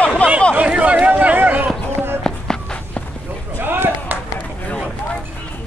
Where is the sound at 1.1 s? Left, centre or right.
Right.